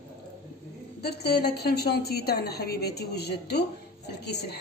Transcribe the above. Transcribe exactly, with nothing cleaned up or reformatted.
درت la crème chantilly تاعنا حبيباتي، وجدتو في الكيس.